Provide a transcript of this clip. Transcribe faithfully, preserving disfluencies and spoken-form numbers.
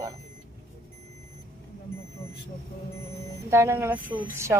ഇതാണ് ഞങ്ങളെ fruit shop.